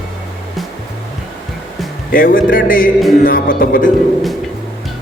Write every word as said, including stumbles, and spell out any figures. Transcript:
എഴുപത്തിരണ്ട് നാൽപ്പത്തൊമ്പത്.